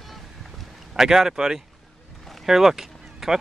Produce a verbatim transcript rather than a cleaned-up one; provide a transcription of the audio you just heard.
I got it, buddy. Here, look. Come up.